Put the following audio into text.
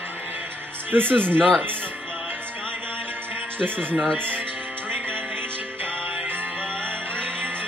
This is nuts. This is nuts.